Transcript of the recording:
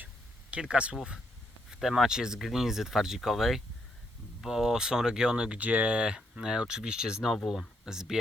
Kilka słów w temacie zgnilizny twardzikowej, bo są regiony, gdzie oczywiście znowu zbiera.